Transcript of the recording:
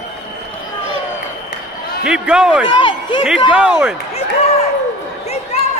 Keep going. Keep going. Keep going. Keep going.